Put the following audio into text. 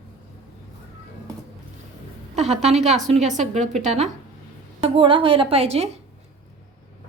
आता हाताने घासून घ्या सगळं पिठाला, गोळा व्हायला पाहिजे.